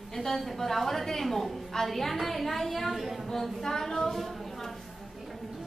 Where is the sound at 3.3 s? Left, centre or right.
Centre.